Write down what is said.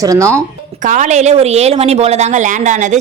இருந்தோம். காலையில் ஒரு 7 மணி போல தாங்க லேண்ட் ஆனது.